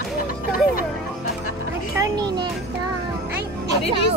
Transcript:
I'm turning it down. What did you